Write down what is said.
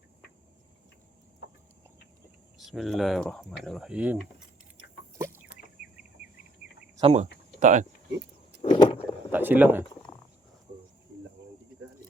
Bismillahirrahmanirrahim. Sama? Tak kan? Tak silang kan? Hilang nanti kita alih.